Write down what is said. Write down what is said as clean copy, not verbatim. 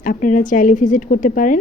আপনারা চাইলে ভিজিট করতে পারেন।